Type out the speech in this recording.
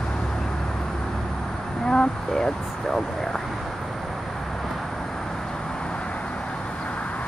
Yep, Dad's still there.